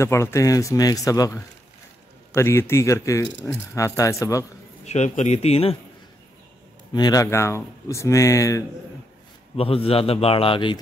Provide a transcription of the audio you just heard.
पढ़ते हैं, उसमें एक सबक करियती करके आता है सबक, शोएब करियती है ना, मेरा गांव, उसमें बहुत ज़्यादा बाढ़ आ गई थी।